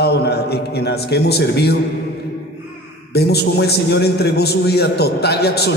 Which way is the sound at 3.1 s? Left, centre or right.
Left.